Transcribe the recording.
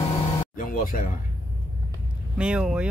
用 WhatsApp 啊？没有，我用。